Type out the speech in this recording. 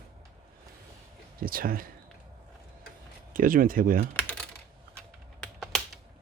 이제 잘 끼워주면 되고요.